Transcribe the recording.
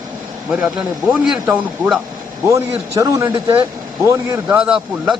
మరి అట్లనే భువనగిరి టౌన్ కూడా భువనగిరి చెరువు నిండితే భువనగిరి దాదాపు